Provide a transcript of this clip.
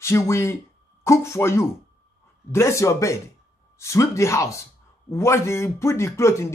She will cook for you, dress your bed, sweep the house, put the clothes in.